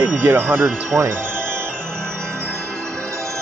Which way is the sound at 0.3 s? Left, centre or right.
Right.